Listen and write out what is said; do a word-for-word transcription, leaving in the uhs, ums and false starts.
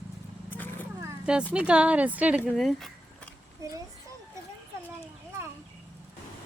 ஜஸ்மிகா rest எடுக்குது. Rest இருக்குதுன்னு சொல்லலாம்ல.